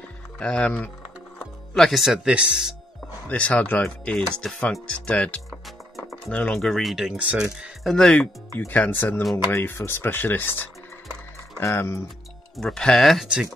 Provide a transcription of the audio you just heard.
Like I said, this hard drive is defunct, dead, no longer reading. So, and though you can send them away for specialist repair to